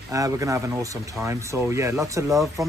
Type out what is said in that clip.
We're gonna have an awesome time. So yeah, lots of love from